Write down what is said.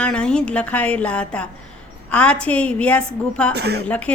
અહીં જ લખાયેલા હતા. આ છે એ વ્યાસ ગુફા અને લખે.